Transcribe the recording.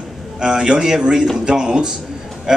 You only ever eat at McDonald's.